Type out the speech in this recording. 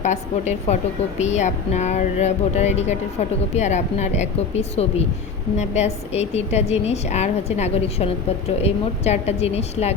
পাসপোর্টের ফটোকপি, আপনার voter ID কার্ডের ফটোকপি আর আপনার এক কপি ছবি, ব্যাস এই তিনটা জিনিস আর হচ্ছে নাগরিক সনদপত্র, এই মোট চারটা জিনিস লাগবে।